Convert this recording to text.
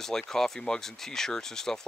Like coffee mugs and t-shirts and stuff.